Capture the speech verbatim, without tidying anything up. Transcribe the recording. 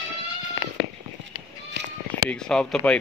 شفیق صاحب تے بھائی۔